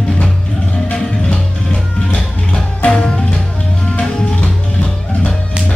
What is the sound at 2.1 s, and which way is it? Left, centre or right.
Music, left.